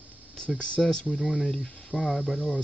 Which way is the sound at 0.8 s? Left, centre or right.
Left.